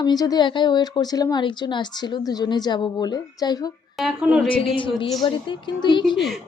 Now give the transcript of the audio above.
আমি যদি একাই ওয়েট করছিলাম, আরেকজন আসছিল, দুজনে যাব বলে। যাই হোক, এখনো রেডি বিয়ে বাড়িতে, কিন্তু এই কি?